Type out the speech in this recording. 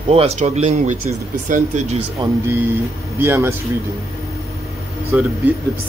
What we're struggling with is the percentages on the BMS reading. So the